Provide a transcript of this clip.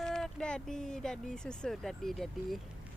ก แดดดี แดดดีสุดๆ แดดดี แดดดี